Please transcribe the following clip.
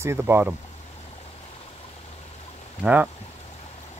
See the bottom. Yeah.